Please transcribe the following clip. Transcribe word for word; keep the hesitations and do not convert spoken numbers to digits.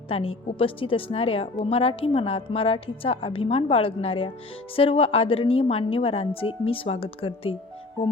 निमित्ताने उपस्थित असणाऱ्या व मराठी मनात मराठीचा अभिमान बाळगणाऱ्या सर्व आदरणीय मान्यवरांचे मी स्वागत करते व.